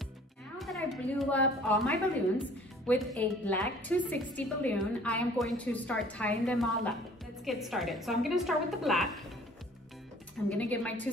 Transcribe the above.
Now that I blew up all my balloons with a black 260 balloon, I am going to start tying them all up. Let's get started. So I'm gonna start with the black. I'm gonna get my